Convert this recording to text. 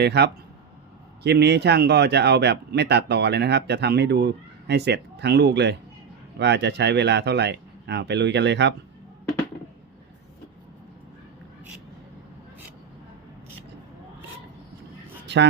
ครับ คลิปนี้ช่างก็จะเอาแบบไม่ตัดต่อเลยนะครับ จะทำให้ดูให้เสร็จทั้งลูกเลย ว่าจะใช้เวลาเท่าไหร่ไปลุยกันเลยครับ ช่า